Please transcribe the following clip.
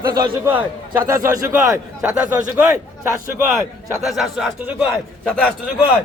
600 কয়, 7,600 কয়, 7,600 কয়, 700 কয়, 7,700, 800 কয়, 7,800 কয়।